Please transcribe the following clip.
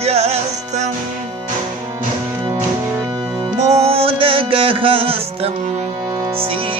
ഹസ്തം മോദകഹസ്തം.